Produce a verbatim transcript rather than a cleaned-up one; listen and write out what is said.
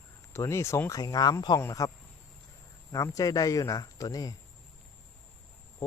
ตัวนี้ทรงไข่งามพ่องนะครับ งามใจได้อยู่นะตัวนี้